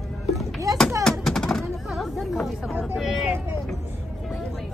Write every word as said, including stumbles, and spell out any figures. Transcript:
Yes, sir. Ano pa order mo?